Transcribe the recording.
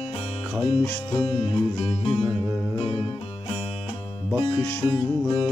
Kaymıştın yüreğime bakışınla.